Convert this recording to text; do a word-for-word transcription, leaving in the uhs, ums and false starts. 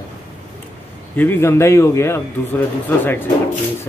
ये भी गंदा ही हो गया। अब दूसरा दूसरा साइड से करते हैं। इस।